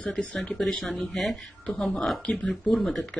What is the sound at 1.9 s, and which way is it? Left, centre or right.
Speech, centre.